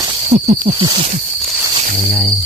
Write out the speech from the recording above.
ใหญ่